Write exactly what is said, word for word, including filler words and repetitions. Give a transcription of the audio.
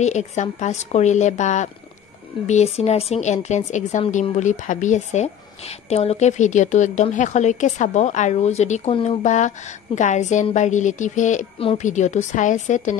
Exam পাছ কৰিলে বা B S C nursing entrance exam দিম বুলি ভাবি আছে, তেওঁলোকে ভিডিঅ'টো একদম শেষলৈকে চাব। আৰু যদি কোনোবা গাৰ্জেন বা ৰিলেটিভে মোৰ ভিডিঅ'টো চাই আছে, তেনে।